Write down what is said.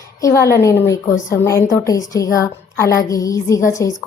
ఇవాళ నేను మీకోసం ఎంతో టేస్టీగా అలాగే ఈజీగా చేసుకో.